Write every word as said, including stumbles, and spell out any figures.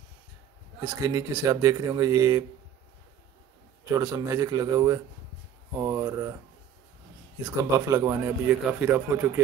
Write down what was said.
इसके नीचे से आप देख रहे होंगे ये छोटा सा मैजिक लगा हुआ है और इसका बफ लगवाने अभी ये काफ़ी रफ हो चुकी है।